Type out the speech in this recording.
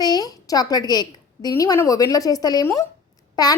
Chocolate cake దీనిని మనం ఓవెన్లో చేస్తలేము. ప్యాన్.